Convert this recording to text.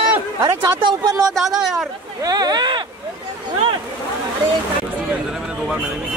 अरे छाता ऊपर लो दादा यार। मैंने दो बार मैंने भी।